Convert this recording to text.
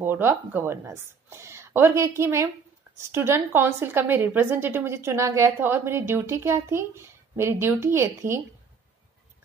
Board of governors. और ये कि मैं स्टूडेंट काउंसिल का मैं रिप्रेजेंटेटिव मुझे चुना गया था और मेरी ड्यूटी क्या थी? मेरी ड्यूटी ये थी।